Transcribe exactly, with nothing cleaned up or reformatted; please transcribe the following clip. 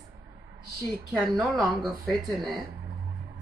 She can no longer fit in it.